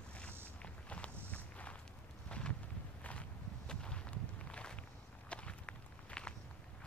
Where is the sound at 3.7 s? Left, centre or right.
Centre.